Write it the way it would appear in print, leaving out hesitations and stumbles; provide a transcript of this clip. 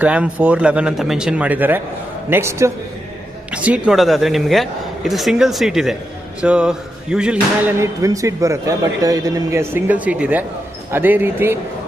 Scram 411 ಅಂತ mention ಮಾಡಿದ್ದಾರೆ. Next seat ನೋಡೋದಾದರೆ ನಿಮಗೆ ಇದು ಸಿಂಗಲ್ ಸೀಟ್ ಇದೆ. So usual Himalayan twin seat ಬರುತ್ತೆ, ಬಟ್ ಇದು ನಿಮಗೆ ಸಿಂಗಲ್ ಸೀಟ್ ಇದೆ. ಅದೇ ರೀತಿ.